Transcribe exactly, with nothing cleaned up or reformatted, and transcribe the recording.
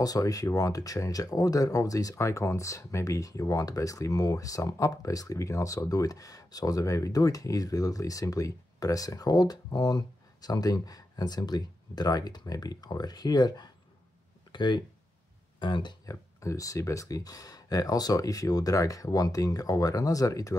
Also, if you want to change the order of these icons, maybe you want to basically move some up, basically we can also do it. So the way we do it is we literally simply press and hold on something and simply drag it maybe over here. Okay, and yep, as you see basically, uh, also if you drag one thing over another, it will